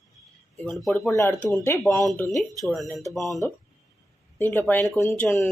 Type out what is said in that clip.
ఇదిగోండి, పొడి పొడిలాడుతూ ఉంటే బాగుంటుంది. చూడండి ఎంత బాగుందో. దీంట్లో పైన కొంచెం.